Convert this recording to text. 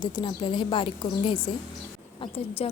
पद्धतीने आपल्याला हे बारीक करून घ्यायचे. आता ज्या